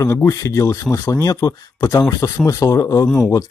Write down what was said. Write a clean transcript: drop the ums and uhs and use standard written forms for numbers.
Гуще делать смысла нету, потому что смысл, ну вот.